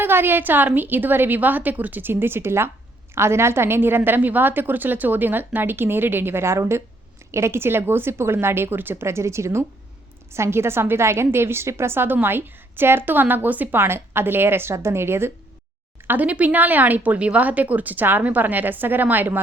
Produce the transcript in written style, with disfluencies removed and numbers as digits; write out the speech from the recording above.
കാരിയായ ചാർമി ഇതുവരെ വിവാഹത്തെക്കുറിച്ച് ചിന്തിച്ചിട്ടില്ല. അതിനാൽ തന്നെ നിരന്തരം വിവാഹത്തെക്കുറിച്ചുള്ള ചോദ്യങ്ങൾ നടിക്ക് നേരിടേണ്ടി വരാറുണ്ട്. ഇടയ്ക്ക് ചില ഗോസിപ്പുകളും നടിയെക്കുറിച്ച് പ്രചരിച്ചിരുന്നു. സംഗീത സംവിധായകൻ ദേവിശ്രീ പ്രസാദുമായി ചേർത്തു വന്ന ഗോസിപ്പാണ് അതിലേറെ ശ്രദ്ധ നേടിയത്. അതിനു പിന്നാലെയാണ് ഇപ്പോൾ വിവാഹത്തെക്കുറിച്ച് ചാർമി പറഞ്ഞ രസകരമായൊരു.